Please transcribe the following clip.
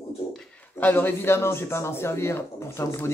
Alors évidemment, je vais pas m'en servir pour tamponner.